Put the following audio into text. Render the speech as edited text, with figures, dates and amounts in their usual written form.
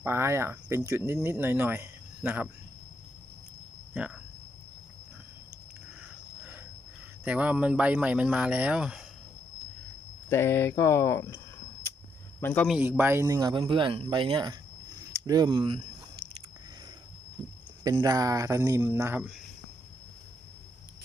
ปลายอ่ะเป็นจุดนิดๆหน่อยๆนะครับ เนี่ย แต่ว่ามันใบใหม่มันมาแล้ว แต่ก็ มันก็มีอีกใบหนึ่งอ่ะเพื่อนๆใบเนี้ย เริ่ม เป็นราสนิมนะครับ